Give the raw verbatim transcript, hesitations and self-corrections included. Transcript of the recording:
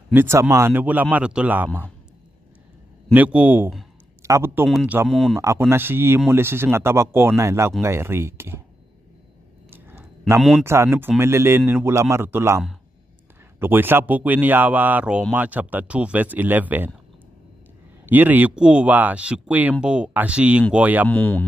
Ni tshama ni vula marito lama ni ku evuton'wini bya munhu a ku na xiyimo lexi xi nga ta va kona hi laha ku nga heriki. Namuntlha ni pfumeleleni ni vula marito lama. Loko hi hlaya bukwini ya Varhoma chapter two verse eleven, yi ri hikuva Xikwembu a xi yi nghohe ya munhu.